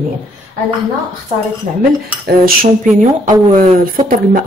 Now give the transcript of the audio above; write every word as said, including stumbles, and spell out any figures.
أنا هنا اختاريت نعمل الشامبينيون أو الفطر.